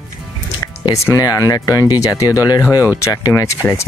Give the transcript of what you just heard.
স্পেনের আন্ডার-20 জাতীয় দলের হয়েও 4টি ম্যাচ খেলেছেন।